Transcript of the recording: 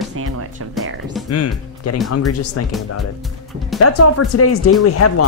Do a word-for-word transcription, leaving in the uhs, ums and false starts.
Sandwich of theirs. Mmm, getting hungry just thinking about it. That's all for today's Daily Headline.